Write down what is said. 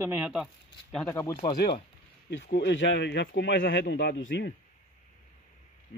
Também já tá, que a gente acabou de fazer, ó. Ele já ficou mais arredondadozinho.